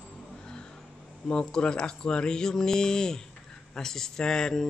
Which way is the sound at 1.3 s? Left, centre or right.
Centre.